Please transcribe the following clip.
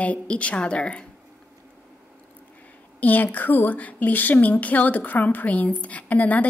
Each other. In a coup, Li Shimin killed the crown prince, and another